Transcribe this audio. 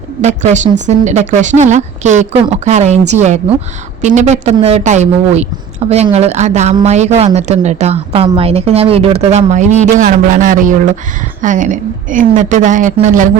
Decoration അല്ല, കേക്കും ഒക്കെ അറേഞ്ച് ചെയ്യായിരുന്നു. പിന്നെ പെട്ടെന്ന് ടൈം പോയി. അപ്പോൾ ഞങ്ങൾ അത് അമ്മായിയൊക്കെ വന്നിട്ടുണ്ട് കേട്ടോ. അപ്പോൾ അമ്മായിനൊക്കെ ഞാൻ വീഡിയോ എടുത്തത് അമ്മായി വീഡിയോ കാണുമ്പോഴാണ് അറിയുള്ളൂ. അങ്ങനെ എന്നിട്ട് ഇതാ ഏട്ടനെല്ലാവരും.